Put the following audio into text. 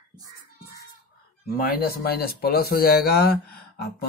Minus minus plus हो जाएगा।